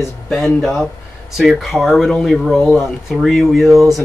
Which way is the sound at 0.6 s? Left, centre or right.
Centre.